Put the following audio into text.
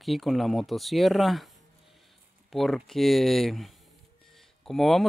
Aquí con la motosierra, porque como vamos